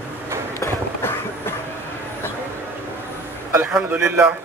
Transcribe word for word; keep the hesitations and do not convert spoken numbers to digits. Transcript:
Alhamdulillah.